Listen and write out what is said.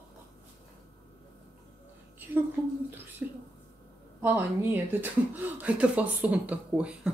Какие огромные труселя. А, нет, это фасон такой.